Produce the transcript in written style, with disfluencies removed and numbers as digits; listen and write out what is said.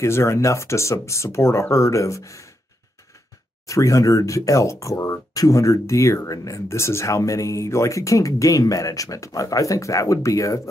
Is there enough to support a herd of 300 elk or 200 deer? And this is how many, like game management. I think that would be a